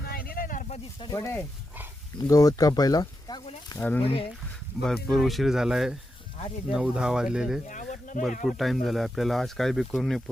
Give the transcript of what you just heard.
गवत कापायला, कारण भरपूर उशीर झाला आहे, 9-10 वाजलेले, भरपूर टाईम झाला आहे आपल्याला. आज काय बी करून.